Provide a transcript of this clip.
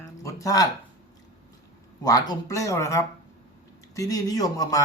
รสชาติ หวานอมเปรี้ยวนะครับ ที่นี่นิยมเอามา